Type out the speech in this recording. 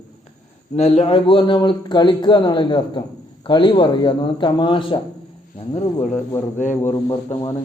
നൽഅബു എന്ന് നമ്മൾ കളിക്കുക എന്നാണ് അതിന്റെ അർത്ഥം. കളി പറയുക എന്ന് പറഞ്ഞാൽ തമാശ. ഞങ്ങൾ വെറുതെ വെറും വർത്തമാനം.